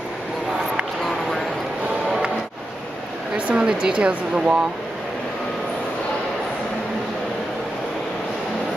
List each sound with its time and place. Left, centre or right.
3.3 s speech: centre